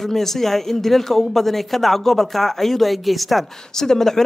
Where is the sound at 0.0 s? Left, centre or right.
Centre.